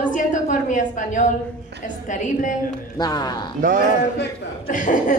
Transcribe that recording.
Lo siento por mi español, es terrible. Nah. No.